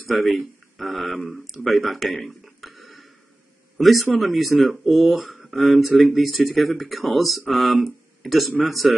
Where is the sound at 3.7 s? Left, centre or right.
Centre.